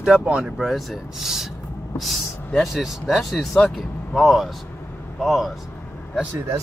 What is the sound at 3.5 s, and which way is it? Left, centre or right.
Speech, centre.